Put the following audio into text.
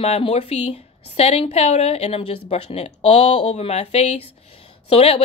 My Morphe setting powder, and I'm just brushing it all over my face so that way.